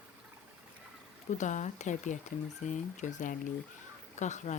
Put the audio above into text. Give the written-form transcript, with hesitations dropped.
Bu da təbiətimizin gözəlliyi. Qax.